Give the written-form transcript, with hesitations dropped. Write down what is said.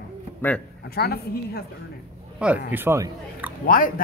Come here. I'm trying to. He has to earn it. What? He's funny. Why?